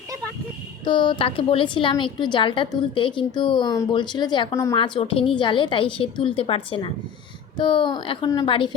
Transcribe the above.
তো তাকে বলেছিলাম একটু জালটা তুলতে, কিন্তু বলছিল যে এখনও মাছ ওঠেনি জালে, তাই সে তুলতে পারছে না। তো এখন বাড়ি।